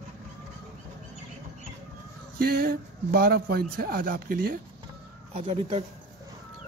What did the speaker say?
ये 12 पॉइंट्स है आज आपके लिए। आज अभी तक।